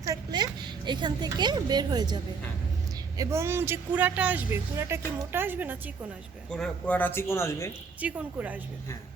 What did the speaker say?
থাকলে এখান থেকে বের হয়ে যাবে। হ্যাঁ। এবং যে কুড়াটা আসবে, কুড়াটা কি মোটা আসবে না চিকন আসবে? কুড়াটা চিকন আসবে। চিকন কুড়া আসবে। হ্যাঁ।